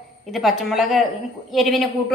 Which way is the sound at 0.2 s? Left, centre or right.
Centre.